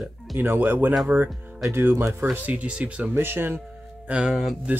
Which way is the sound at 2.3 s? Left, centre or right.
Right.